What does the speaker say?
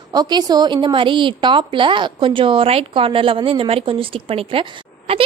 Okay, so இந்த மாதிரி டாப்பில் கொஞ்சம் ரைட் கார்னரில் வந்து இந்த மாதிரி கொஞ்சம் ஸ்டிக் பண்ணிக்கிறேன். அதே.